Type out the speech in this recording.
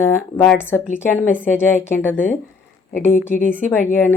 വാട്സപ്പിലേക്കാണ് message അയക്കേണ്ടത്. DTDC വഴിയാണ്.